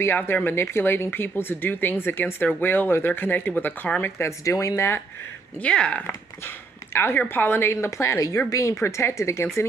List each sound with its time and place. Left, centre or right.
0.0 s speech: left
4.2 s speech: left
5.6 s speech: centre
6.0 s speech: left